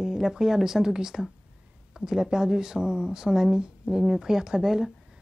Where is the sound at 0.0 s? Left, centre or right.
Centre.